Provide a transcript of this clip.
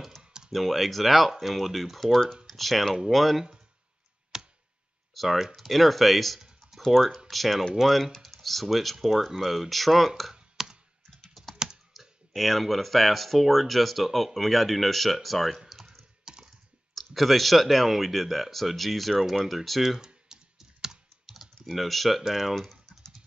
Then we'll exit out and we'll do port channel 1, sorry, interface port channel 1, switch port mode trunk. And I'm going to fast forward just to, oh, and we got to do no shut, sorry. Because they shut down when we did that. So G01 through 2, no shutdown.